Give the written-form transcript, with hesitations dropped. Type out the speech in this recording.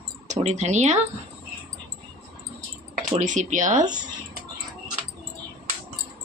थोड़ी धनिया, थोड़ी सी प्याज।